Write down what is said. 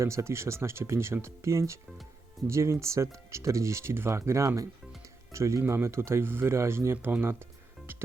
I 1655 942 gramy. Czyli mamy tutaj wyraźnie ponad